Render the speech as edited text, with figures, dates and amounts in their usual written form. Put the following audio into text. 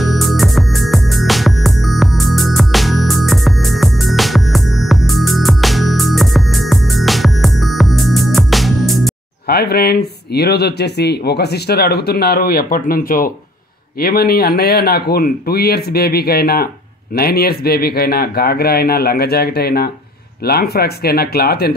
hi friends, ఈరోజు వచ్చేసి ఒక సిస్టర్ అడుగుతున్నారు ఎప్పటి నుంచో ఏమని, అన్నయ్య నాకు 2 ఇయర్స్ బేబీకైనా 9 ఇయర్స్ బేబీకైనా గాగ్రా అయినా లంగా జాకెట్ అయినా లాంగ్ ఫ్రాక్స్కైనా క్లాత్ ఎంత